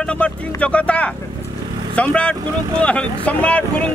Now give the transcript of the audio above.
Number 3 जगता सम्राट गुरुङ।